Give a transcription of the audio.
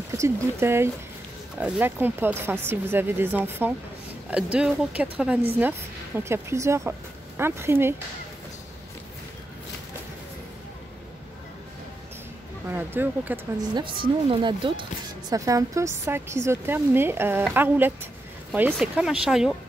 Petite bouteille, de la compote, enfin si vous avez des enfants, 2,99 €. Donc il y a plusieurs imprimés. Voilà, 2,99 €. Sinon, on en a d'autres. Ça fait un peu sac isotherme, mais à roulette. Vous voyez, c'est comme un chariot.